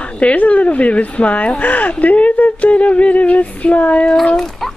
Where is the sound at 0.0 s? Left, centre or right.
Left.